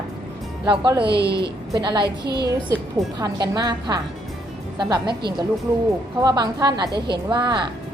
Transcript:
เราก็เลยเป็นอะไรที่รู้สึกผูกพันกันมากค่ะ สำหรับแม่กิ่งกับลูกๆ เพราะว่าบางท่านอาจจะเห็นว่า